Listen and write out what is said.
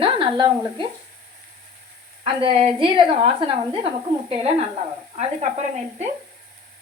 நல்லா உங்களுக்கு அந்த ஜீரக வாசனை வந்து நமக்கு முட்டையில் நல்லா வரும். அதுக்கப்புறமேட்டு.